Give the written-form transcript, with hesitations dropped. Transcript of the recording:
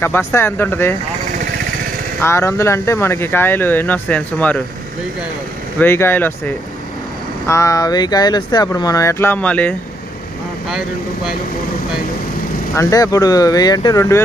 బస్తా ఎంత ఉంటుంది? 600 అంటే మనకి కాయలు ఎన్ని వస్తాయి సుమారు? 1000 కాయలు వస్తాయి. ఆ 1000 కాయలు వస్తే అప్పుడు మనం ఎట్లా అమ్మాలి? కాయ 2 రూపాయలు, 3 రూపాయలు. అంటే ఇప్పుడు 1000 అంటే 2000.